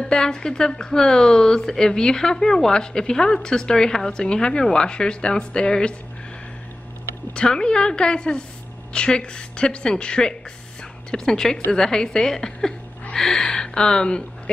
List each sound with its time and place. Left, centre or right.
0.0 s speech: centre
7.3 s a woman's voice: centre